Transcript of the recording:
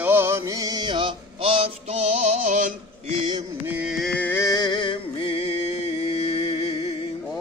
Αιωνία αυτών η μνήμη.